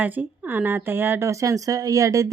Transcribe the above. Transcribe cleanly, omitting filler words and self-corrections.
आणि आता ह्या डोश्यांचं.